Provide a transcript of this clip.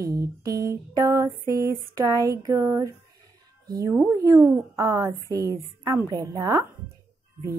T T says tiger. U U R says umbrella. V.